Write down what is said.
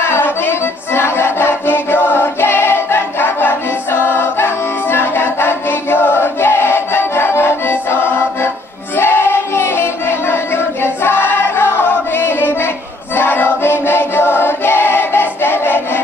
Снагата ти, Ѓорѓе, тънка па висока, снагата ти, Ѓорѓе, тънка па висока. Вземи ме, ма, Ѓорѓе, зароби ме, зароби ме, Ѓорѓе, без тебе не.